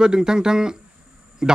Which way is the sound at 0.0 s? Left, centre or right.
Centre.